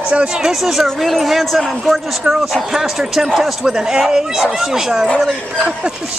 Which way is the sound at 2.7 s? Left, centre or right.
Centre.